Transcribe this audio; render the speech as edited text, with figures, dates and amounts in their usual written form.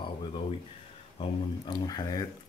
أو بيضاوي أو منحنيات.